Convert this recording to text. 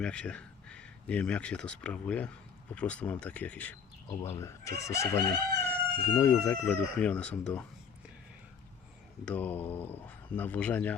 Jak się to sprawuje. Po prostu mam takie jakieś obawy przed stosowaniem gnojówek. Według mnie one są do nawożenia.